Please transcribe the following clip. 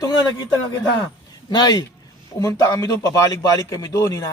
Ito nga, nakita nga kita. Nay, pumunta kami doon, pabalik-balik kami doon.